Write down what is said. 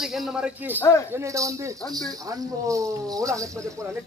என்ன மறைக்கு என்னிடம் வந்து அன்போடு அழைப்பதை போல்.